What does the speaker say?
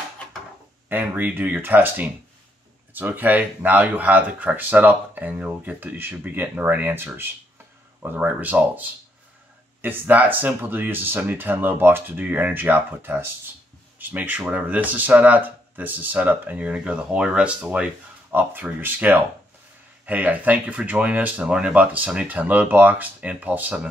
And redo your testing. It's okay. Now you have the correct setup and you'll get that you should be getting the right answers or the right results. It's that simple to use the 7010 Loadbox to do your energy output tests. Just make sure whatever this is set at, this is set up, and you're going to go the whole rest of the way up through your scale. Hey, I thank you for joining us and learning about the 7010 Loadbox, the Impulse 7.